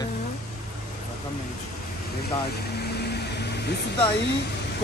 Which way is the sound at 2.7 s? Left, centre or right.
Left.